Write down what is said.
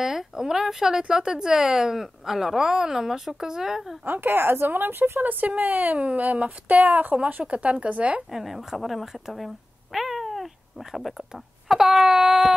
אומרים אפשר לתלות את זה על ארון או משהו כזה. אוקיי, אז אומרים שאפשר לשים מפתח או משהו קטן כזה. הנה, הם החברים הכי טובים. מחבק אותו. ביי!